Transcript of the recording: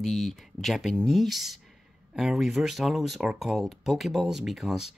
The Japanese reverse holos are called Pokeballs because